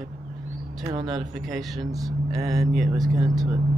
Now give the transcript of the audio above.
Turn on notifications, and yeah, let's get into it.